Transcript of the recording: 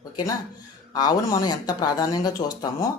ఓకేనా? ఆవును మనం ఎంత ప్రాధాన్యంగా చూస్తామో.